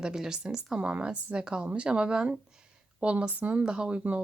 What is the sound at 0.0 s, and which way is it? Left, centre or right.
A woman's voice, centre.